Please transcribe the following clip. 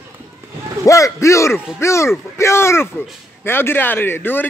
Work. Beautiful, beautiful, beautiful. Now get out of there. Do it again.